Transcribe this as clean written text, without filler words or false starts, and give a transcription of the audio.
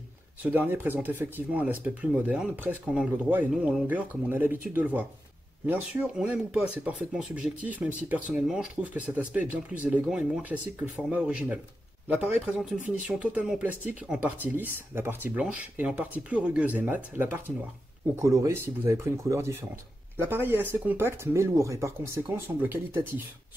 Ce dernier présente effectivement un aspect plus moderne, presque en angle droit et non en longueur comme on a l'habitude de le voir. Bien sûr, on aime ou pas, c'est parfaitement subjectif, même si personnellement je trouve que cet aspect est bien plus élégant et moins classique que le format original. L'appareil présente une finition totalement plastique, en partie lisse, la partie blanche, et en partie plus rugueuse et mate, la partie noire. Ou colorée si vous avez pris une couleur différente. L'appareil est assez compact mais lourd et par conséquent semble qualitatif.